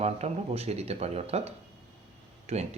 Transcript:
মানটা আমরা বসিয়ে দিতে পারি, অর্থাৎ 20।